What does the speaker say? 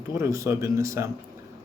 В собі несе.